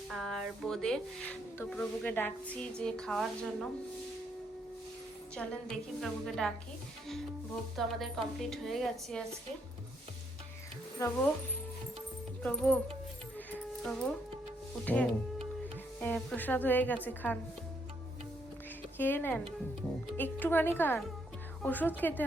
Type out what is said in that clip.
আর বোঁদে। তো প্রভুকে ডাকছি যে খাওয়ার জন্য। চলেন দেখি প্রভুকে ডাকি। ভোগ তো আমাদের কমপ্লিট হয়ে গেছে আজকে। প্রভু প্রভু প্রভু উঠেন। হ্যাঁ, প্রসাদ হয়ে গেছে, খান, খেয়ে নেন, একটুখানি খান, ওষুধ খেতে।